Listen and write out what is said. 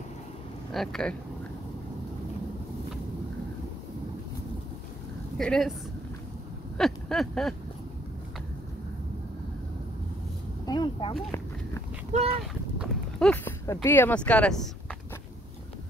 Okay. Here it is. Anyone found it? What? Oof, a bee almost got us.